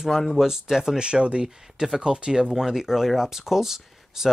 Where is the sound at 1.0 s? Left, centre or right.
Right.